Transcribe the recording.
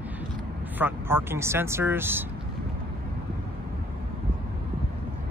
Front parking sensors.